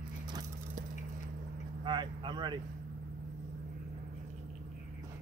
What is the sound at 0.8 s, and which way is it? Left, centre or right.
Squish, right.